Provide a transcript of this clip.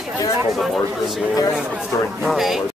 It's called the Margarine Wars. It's during Hugh Wallace.